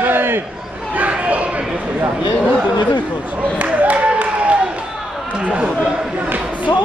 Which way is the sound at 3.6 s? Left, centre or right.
Right.